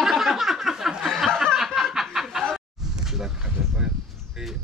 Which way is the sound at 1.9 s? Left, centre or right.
Centre.